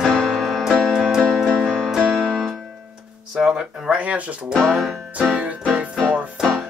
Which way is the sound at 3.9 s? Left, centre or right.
Right.